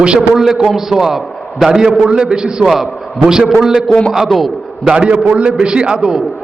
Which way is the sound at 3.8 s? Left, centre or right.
Centre.